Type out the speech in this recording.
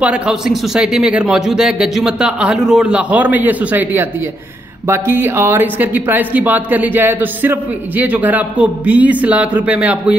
Park housing society में घर मौजूद है, गज्जूमत्ता आहलू रोड लाहौर में ये सोसाइटी आती है। बाकी और इस घर की प्राइस की बात कर ली जाए तो सिर्फ ये जो घर आपको 20 लाख रुपए में आपको ये